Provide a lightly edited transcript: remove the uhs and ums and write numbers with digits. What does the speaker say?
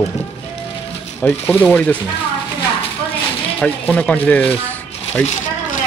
はい、これで終わりですね。はい、こんな感じです。はい。